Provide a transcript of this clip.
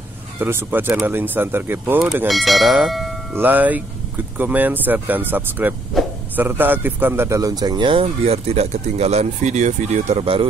Terus support channel Insan Terkepo dengan cara like, good comment, share, dan subscribe. Serta aktifkan tanda loncengnya biar tidak ketinggalan video-video terbaru.